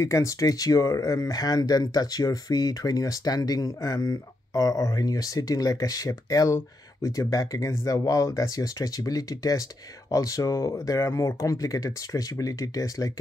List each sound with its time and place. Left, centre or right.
0.0 s speech: left